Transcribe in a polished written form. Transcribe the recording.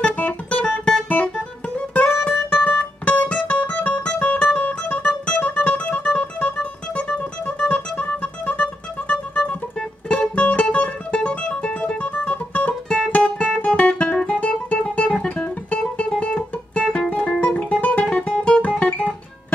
(no speech)